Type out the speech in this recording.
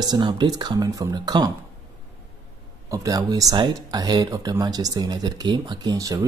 An update coming from the camp of the away side ahead of the Manchester United game against.